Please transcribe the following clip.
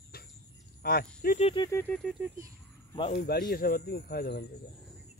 আয়। বা ওই বাড়ি এসে বাদ দিয়ে খাওয়া যাবেন।